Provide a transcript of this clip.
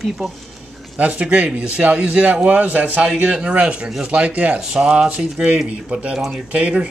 People. That's the gravy. You see how easy that was? That's how you get it in the restaurant, just like that. Sausage gravy. You put that on your taters.